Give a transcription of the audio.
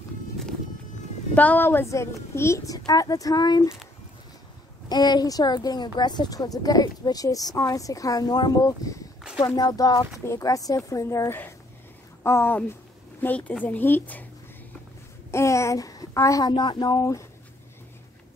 Bella was in heat at the time, and he started getting aggressive towards the goats, which is honestly kind of normal for a male dog to be aggressive when their mate is in heat. And I had not known.